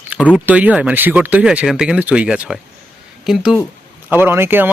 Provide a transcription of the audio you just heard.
Root তৈরি হয়, মানে শিকড় তৈরি হয়, সেখান থেকে কিন্তু চই গাছ হয়। কিন্তু আবার অনেকে।